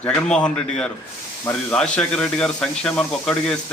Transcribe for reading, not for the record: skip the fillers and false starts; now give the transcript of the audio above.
జగన్మోహన్ రెడ్డి గారు మరి రాజశేఖర రెడ్డి గారు సంక్షేమానికి ఒక్కడుగేస్తే.